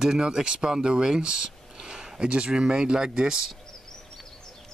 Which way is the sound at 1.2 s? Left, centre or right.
Centre.